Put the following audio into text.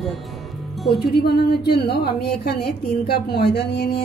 কচুরি বানানোর জন্য আমি এখানে 3 কাপ ময়দা নিয়ে।